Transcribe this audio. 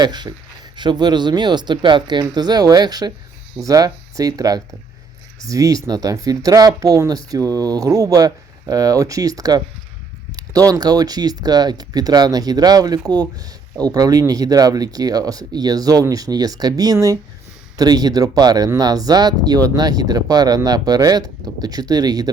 Легший. Щоб ви розуміли, 105 МТЗ легше за цей трактор. Звісно, там фільтра повністю, груба очистка, тонка очистка, фільтра на гідравліку, управління гідравліки є зовнішнє, є з кабіни, три гідропари назад і одна гідропара наперед, тобто чотири.